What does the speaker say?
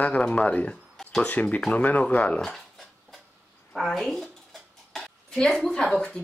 Γραμμάρια. Το συμπυκνωμένο γάλα. Πάει. Φίλες μου, θα το χτυπήσω.